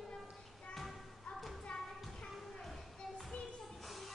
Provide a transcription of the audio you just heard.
Up and down like a kangaroo. Then seems to be.